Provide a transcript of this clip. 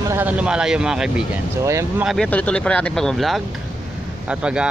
Masyadong lumalayo mga kaibigan. So ayan po mga kaibigan, tuloy-tuloy pa rin ating pag-vlog at pag